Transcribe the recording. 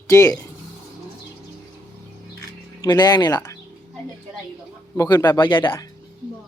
เจ๊ มื้อแลงนี่ล่ะ บ่ขึ้นไปบ่ยายดา บ่